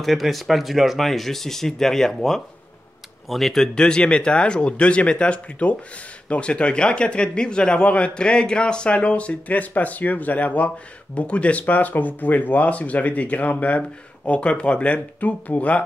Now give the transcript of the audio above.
L'entrée principale du logement est juste ici derrière moi. On est au deuxième étage plutôt. Donc, c'est un grand 4,5. Vous allez avoir un très grand salon. C'est très spacieux. Vous allez avoir beaucoup d'espace, comme vous pouvez le voir. Si vous avez des grands meubles, aucun problème. Tout pourra